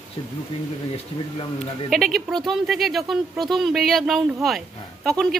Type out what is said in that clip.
সেই ব্লু প্রিন্টগুলো এবং এস্টিমেটগুলো আমি ওনাদের। এটা কি প্রথম থেকে যখন প্রথম বেরিয়াল গ্রাউন্ড হয় তখন কি?